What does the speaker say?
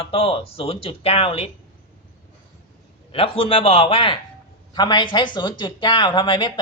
โต้ 0.9 ลิตร แล้วคุณมาบอกว่าทำไมใช้ 0.9 ทำไมไม่เ